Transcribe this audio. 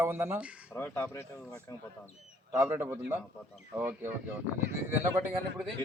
ఉందన్న? పర్వాలేదు, top rate రకంగా పోతా ఉంది. టాప్ రేట్ పోతుందా? పోతా ఉంది. Okay okay okay అన్న. ఇది ఎన్నో కటింగ్ అన్న ఇప్పుడు ఇది?